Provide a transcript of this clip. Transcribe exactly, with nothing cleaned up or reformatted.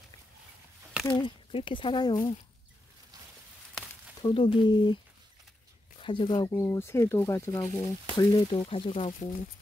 그래, 그렇게 살아요. 도둑이 가져가고 새도 가져가고 벌레도 가져가고.